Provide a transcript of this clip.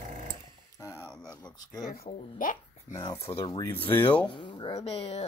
Now that looks good. Hold that. Now for the reveal.